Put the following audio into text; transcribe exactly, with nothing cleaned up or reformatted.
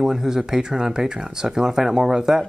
Anyone who's a patron on Patreon. So if you want to find out more about that,